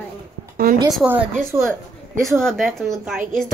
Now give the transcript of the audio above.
This what her bathroom look like. It's